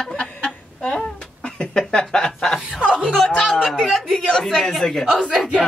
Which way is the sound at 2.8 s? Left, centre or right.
Right.